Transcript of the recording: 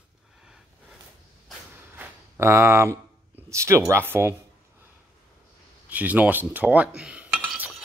Still rough form. She's nice and tight.